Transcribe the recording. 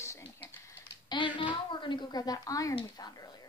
In here. And now we're going to go grab that iron we found earlier.